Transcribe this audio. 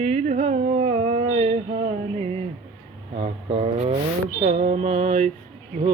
হাওয়ায় হানে, আকাশ আমায়।